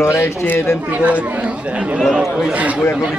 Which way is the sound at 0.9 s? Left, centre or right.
Right.